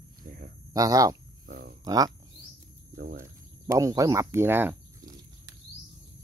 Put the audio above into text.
À, thấy không? Đó. Đúng rồi. Bông phải mập gì nè.